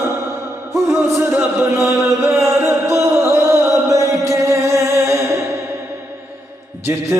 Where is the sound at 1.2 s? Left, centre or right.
Right.